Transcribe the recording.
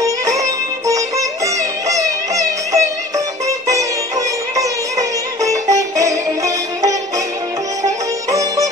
(no speech)